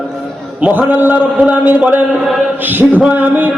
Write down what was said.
মহান আল্লাহ রব্বুল আলামিন বলেন, শীঘ্রই আমি।